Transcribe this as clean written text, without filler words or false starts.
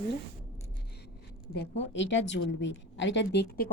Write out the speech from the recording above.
দেখো এটা জ্বলবে, আর এটা দেখতে।